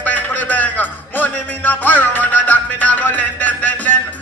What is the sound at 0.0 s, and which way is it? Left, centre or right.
Music, left.